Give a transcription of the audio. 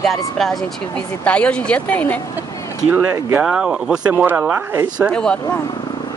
Lugares pra gente visitar e hoje em dia tem, né? Que legal! Você mora lá, é isso, é? Eu moro lá.